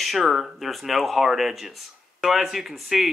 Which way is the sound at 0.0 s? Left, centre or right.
Centre.